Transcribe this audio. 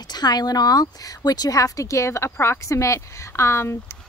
Tylenol, which you have to give approximate